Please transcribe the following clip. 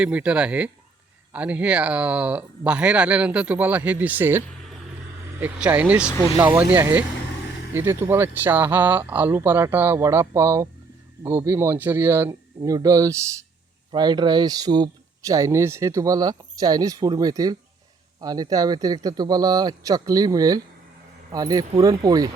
Metre आहे आणि हे बाहेर आल्यानंतर तुम्हाला हे दिसेल, एक चायनीज फूड नावाने आहे. इथे तुम्हाला चहा, आलू पराठा, वडापाव, गोबी Manchurian, noodles, fried rice, soup, Chinese हे तुम्हाला चायनीज फूड मिळतील आणि त्या व्यतिरिक्त तुम्हाला चकली मिळेल आणि पुरणपोळी.